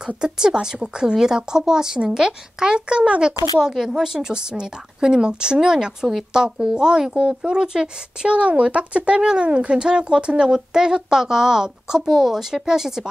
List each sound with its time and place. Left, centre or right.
0.2 s a woman's voice: centre